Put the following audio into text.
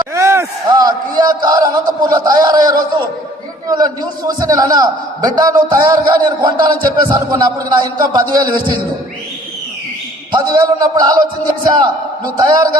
ఆ Kia car అనంతపూర్లో తయారయ్యే రోజు యూట్యూబ్లో న్యూస్ చూసి నేను అన్నా, బిడ్డ నువ్వు తయారుగా నేను కొంటానని చెప్పేసి అనుకున్నా. అప్పుడు నా ఇన్కమ్ 10,000 వెస్టీజ్లో. 10,000 ఉన్నప్పుడు ఆలోచన చేశా, నువ్వు తయారుగా.